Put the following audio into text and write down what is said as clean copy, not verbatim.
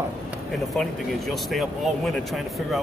And the funny thing is, you'll stay up all winter trying to figure out.